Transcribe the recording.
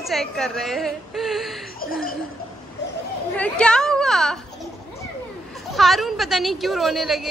Check कर रहे हैं। क्या हुआ? हारून पता नहीं क्यों रोने लगे।